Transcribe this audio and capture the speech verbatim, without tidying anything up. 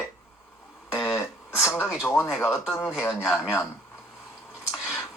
에, 성적이 좋은 해가 어떤 해였냐 하면.